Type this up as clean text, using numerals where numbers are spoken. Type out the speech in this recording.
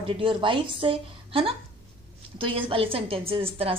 Did your wife say, है ना। तो ये वाले सेंटेंसेस इस तरह।